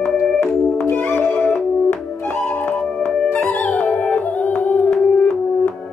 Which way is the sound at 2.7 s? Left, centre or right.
Left.